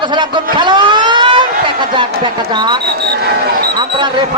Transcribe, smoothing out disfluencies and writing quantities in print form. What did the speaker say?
একজন খেলোয়াড়, দেখা যাক দেখা যাক আমরা।